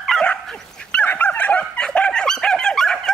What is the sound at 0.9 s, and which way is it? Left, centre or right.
Dog, centre.